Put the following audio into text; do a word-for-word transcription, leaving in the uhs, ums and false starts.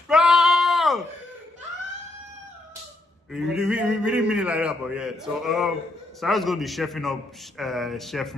Bro! We, we, we, we didn't mean it like that, but yeah. So um, Sarah's gonna be chefing up uh, Chef.